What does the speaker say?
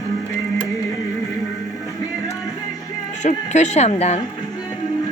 Şu köşemden.